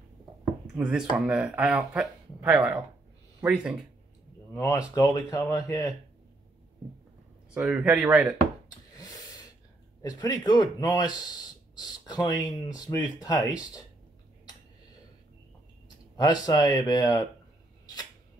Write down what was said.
With this one, the ale, pale ale. What do you think? Nice goldy colour, yeah. So how do you rate it? It's pretty good. Nice, clean, smooth taste. I say about